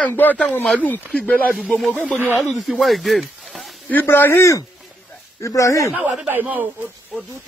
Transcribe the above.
Ń gbọ́ táwọn màálù ń kígbe ládùúgbò, mo gbé ni màálù ti wá again. Ibrahim, Ibrahim. Má wà bíbá yìí mọ́ o.